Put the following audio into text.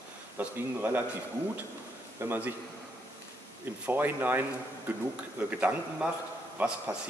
Das ging relativ gut, wenn man sich im Vorhinein genug Gedanken macht, was passiert.